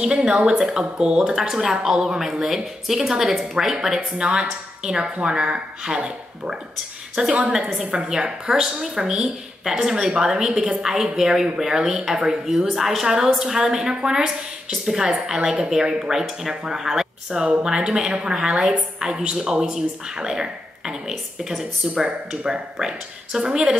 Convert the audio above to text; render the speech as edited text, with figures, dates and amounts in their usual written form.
Even though it's like a gold, that's actually what I have all over my lid. So you can tell that it's bright, but it's not inner corner highlight bright. So that's the only thing that's missing from here. Personally, for me, that doesn't really bother me because I very rarely ever use eyeshadows to highlight my inner corners, just because I like a very bright inner corner highlight. So when I do my inner corner highlights, I usually always use a highlighter anyways, because it's super duper bright. So for me, that